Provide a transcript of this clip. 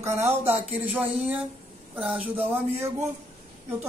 Canal, dá aquele joinha para ajudar o amigo. Eu tô